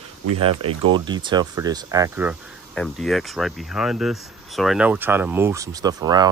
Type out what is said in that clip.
We have a gold detail for this Acura MDX right behind us. So right now we're trying to move some stuff around.